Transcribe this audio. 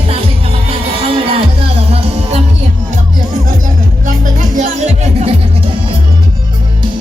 ตาเป็นกรรมการจะเข้าไม่ได้ ไม่ได้หรอกครับ ลำเอียง ลำเอียงลำเอียงลำไปข้างเดียว ลำไป